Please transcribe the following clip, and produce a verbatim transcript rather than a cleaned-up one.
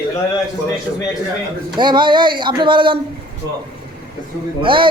Hello, hello, excuse me, excuse me, excuse me. এ ভাই, এই আপনি বাইরে যান। এই।